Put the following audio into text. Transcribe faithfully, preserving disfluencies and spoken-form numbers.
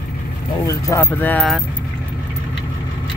Over the top of that.